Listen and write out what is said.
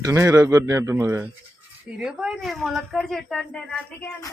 ఇరగొట్టినట్టు నువ్వే. తిరిగిపోయింది ములక్కడ చెట్టు అంటే అందుకే.